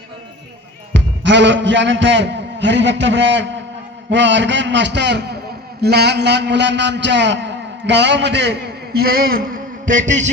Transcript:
Hello, यानंतर हरिभक्त brand व organ master लहान लहान मुलांना आमच्या गावामध्ये येऊन पेटी.